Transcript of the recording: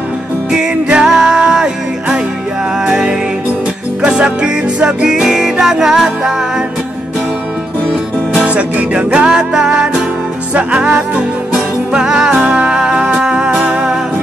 Inday, ay, ay, kasakit sa gidangatan, sa gidangatan sa atong gugma.